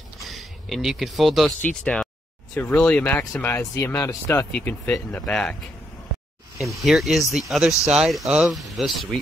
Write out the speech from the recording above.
And you can fold those seats down to really maximize the amount of stuff you can fit in the back. And here is the other side of the Sweet.